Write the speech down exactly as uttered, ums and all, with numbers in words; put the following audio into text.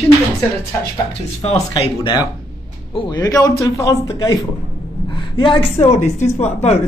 It's attached back to its fast cable now. Oh, here we go on to faster cable. The Axonis, just what boat.